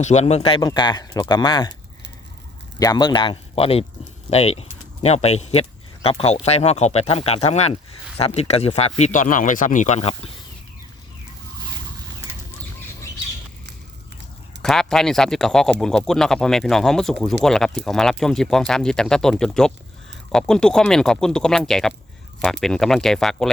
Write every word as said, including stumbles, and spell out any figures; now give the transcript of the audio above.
สวนเมืองไกลเมืองกาแล้วก็มา ยามเมืองดังก็ได้ได้แนวไปเฮ็ดกับเขาวใส่ห่อเขาวไปทำการทำงานสามทิศกสิฝากพี่ตอนน้องไว้ซ้ำนี้ก่อนครับ ครับท้ายนี้สามทิศก็ขอขอบคุญขอบคุณเนาะครับพ่อแม่พี่น้องเฮามุสุขุสุขคนละครับที่เขามารับชมคลิปของสามทิศตั้งแต่ต้นจนจบ ขอบคุณทุกคอมเมนต์ขอบคุณทุกกำลังใจครับฝากเป็นกำลังใจฝากกดไลค์